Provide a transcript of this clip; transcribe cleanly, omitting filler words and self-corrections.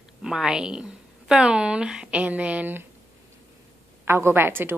my phone, and then I'll go back to doing.